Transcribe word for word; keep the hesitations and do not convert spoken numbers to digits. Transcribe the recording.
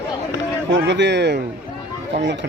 पोरगं ते चांगलं.